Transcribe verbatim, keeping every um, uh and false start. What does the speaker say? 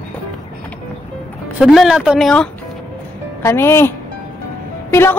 Sudlan na to ni oh. Kani. Pila ko.